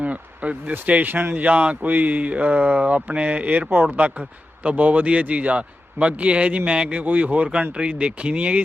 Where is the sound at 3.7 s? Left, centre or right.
Right.